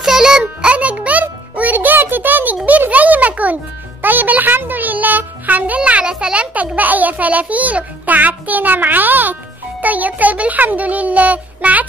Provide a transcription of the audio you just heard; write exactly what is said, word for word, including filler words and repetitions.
سلام، أنا كبرت ورجعت تاني كبير زي ما كنت. طيب الحمد لله، الحمد لله على سلامتك بقى يا فلافيلو، تعبتنا معاك. طيب طيب الحمد لله، ما عادش.